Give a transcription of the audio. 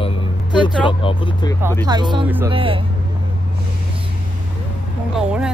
푸드트럭? 다 푸드트럭들이 쭉 있었는데. 뭔가 올해.